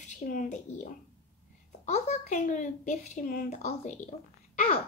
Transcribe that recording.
Him on the ear. The other kangaroo biffed him on the other ear. Ouch!